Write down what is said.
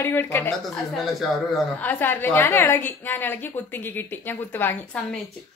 കൊടുക്കട്ടെ. പണ്ടത്തെ സിനിമയിലെ ഷാരൂഖ് ഖാനോ? ആ സാറില്ല, ഞാൻ ഇളകി കുത്തിങ്കി കിട്ടി, ഞാൻ കുത്ത് വാങ്ങി സമ്മതിച്ചു.